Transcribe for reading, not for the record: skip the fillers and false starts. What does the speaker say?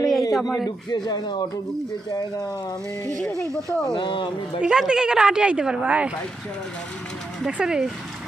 লই আইতো আমার। ঢুকতে চায় না, অটো ঢুকতে চায় না। আমি না, আমি এখান থেকে এখানে হাঁটিয়ে আইতে পারবা। বাইক ছাড়া যাবো না। দেখছো রে?